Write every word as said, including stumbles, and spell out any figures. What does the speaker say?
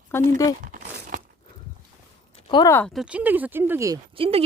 아닌데. 거라, 저 찐득이 있어, 찐득이. 찐득이.